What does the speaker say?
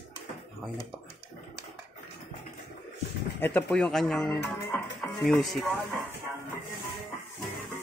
Okay na po. Ito po yung kanyang music.